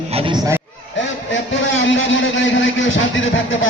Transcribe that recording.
হাজী। এরপরে আমরা মনে করি এখানে কেউ শান্তিতে থাকতে পারব।